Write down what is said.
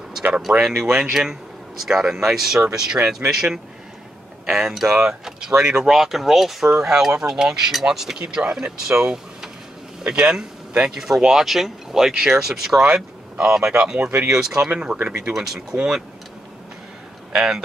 It's got a brand new engine. It's got a nice service transmission, and it's ready to rock and roll for however long she wants to keep driving it. So again, thank you for watching. Like, share, subscribe. I got more videos coming. We're going to be doing some coolant and